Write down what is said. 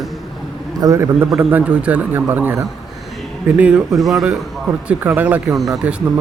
അത് ബന്ധപ്പെട്ട് എന്താണെന്ന് ചോദിച്ചാൽ ഞാൻ പറഞ്ഞുതരാം. പിന്നെ ഇത് ഒരുപാട് കുറച്ച് കടകളൊക്കെ ഉണ്ട്. അത്യാവശ്യം.